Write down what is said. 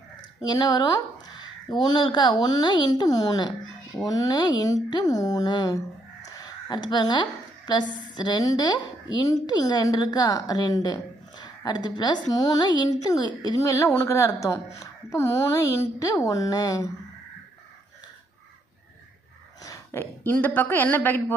இங்கே என்ன வரும்? ஒன்று இருக்கா? ஒன்று இன்ட்டு மூணு, ஒன்று இன்ட்டு மூணு. அடுத்து பாருங்கள், ப்ளஸ் ரெண்டு இன்ட்டு இங்கே ரெண்டு இருக்கா? ரெண்டு. அடுத்து ப்ளஸ் மூணு இன்ட்டு இங்கே எதுவுமே இல்லை, ஒன்றுக்கு தான் அர்த்தம். இப்போ மூணு இன்ட்டு ஒன்று. இந்த பக்கம் என்ன ப்ராக்கெட்?